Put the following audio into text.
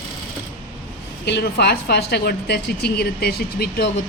ಕೆಲವರು ಫಾಸ್ಟ್ ಫಾಸ್ಟಾಗಿ ಹೊಡೆಯುತ್ತೆ, ಸ್ಟಿಚಿಂಗ್ ಇರುತ್ತೆ, ಸ್ಟಿಚ್ ಬಿಟ್ಟು ಹೋಗುತ್ತೆ.